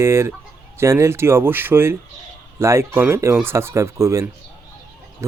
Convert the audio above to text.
চ্যানেলটি অবশ্যই like, comment এবং সাবস্ক্রাইব করবেন।